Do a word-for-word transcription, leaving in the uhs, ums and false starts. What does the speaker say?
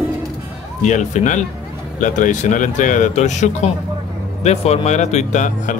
Y al final, la tradicional entrega de atol chuco de forma gratuita a los